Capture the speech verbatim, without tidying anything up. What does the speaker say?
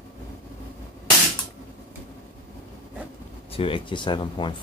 To eighty-seven point